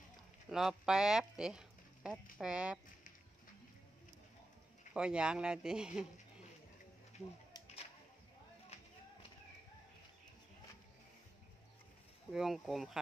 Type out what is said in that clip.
รอแป๊บติ แป๊บแป๊บ พอย่างแล้วติ วงกลมค่ะ